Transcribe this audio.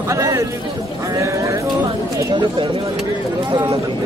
अच्छा, जो पहले वाले।